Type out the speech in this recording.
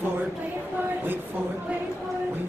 For it. Wait for it. Wait for it. Wait for it. Wait.